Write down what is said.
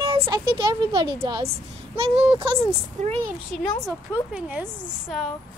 is? I think everybody does. My little cousin's 3 and she knows what pooping is, so.